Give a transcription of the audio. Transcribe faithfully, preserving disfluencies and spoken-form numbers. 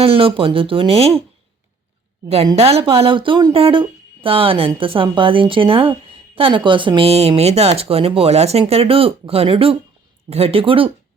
పొందుతూనే గండాల పాలవుతూ ఉంటాడు. తానెంత సంపాదించినా తన కోసమేమీ దాచుకొని బోళాశంకరుడు, ఘనుడు, ఘటికుడు.